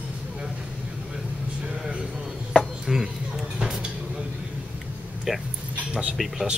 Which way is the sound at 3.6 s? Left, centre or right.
Centre.